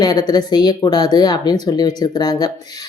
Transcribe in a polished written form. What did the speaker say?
நேரத்தில் செய்யக்கூடாது அப்படின்னு சொல்லி வச்சுருக்கிறாங்க.